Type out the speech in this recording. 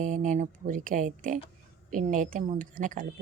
నేను పూరికి అయితే పిండి అయితే ముందుగానే కలిపి.